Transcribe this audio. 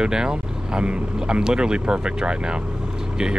Go down. I'm literally perfect right now. Get here.